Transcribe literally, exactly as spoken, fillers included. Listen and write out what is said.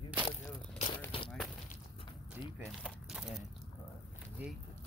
You put those fertilizer deep and, and uh, neat.